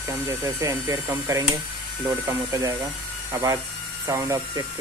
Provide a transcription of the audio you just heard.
हम जैसे जैसे एम्पियर कम करेंगे लोड कम होता जाएगा। आवाज़ साउंड आप चेक।